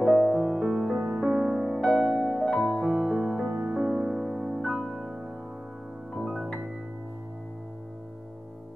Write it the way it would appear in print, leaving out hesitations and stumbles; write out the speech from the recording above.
(no speech)